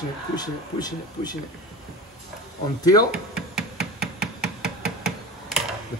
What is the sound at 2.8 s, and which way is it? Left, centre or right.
Speech, centre.